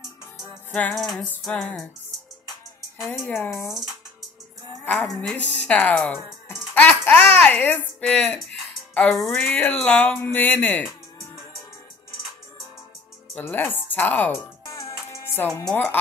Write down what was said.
Ferns, Ferns. Hey, y'all. I miss y'all. It's been a real long minute. But let's talk. So more.